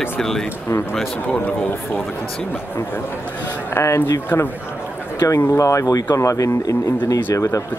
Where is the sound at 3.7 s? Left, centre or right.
Left.